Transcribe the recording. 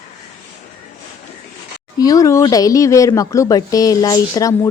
ಇವರು daily wear ಮಕ್ಕಳು ಬಟ್ಟೆ ಎಲ್ಲ ಈ ಥರ.